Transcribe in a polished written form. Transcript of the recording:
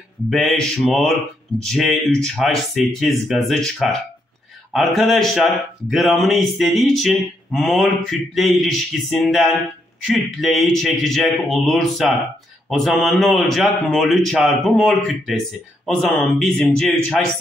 5 mol C3H8 gazı çıkar. Arkadaşlar gramını istediği için mol kütle ilişkisinden kütleyi çekecek olursak o zaman ne olacak? Molü çarpı mol kütlesi. O zaman bizim C3H8